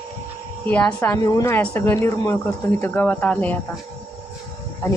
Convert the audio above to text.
हे असं आम्ही उन्हाळ्यात सगळं निर्मळ करतो. इथं गवत आलंय आता. आणि.